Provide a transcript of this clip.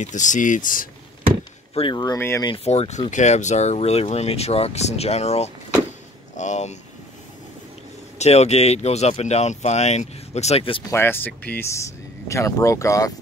The seats, pretty roomy. I mean, Ford crew cabs are really roomy trucks in general. Tailgate goes up and down fine. Looks like this plastic piece kind of broke off.